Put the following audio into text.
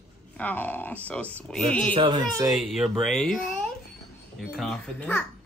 Oh, so sweet. You have to tell him, say, you're brave, you're confident.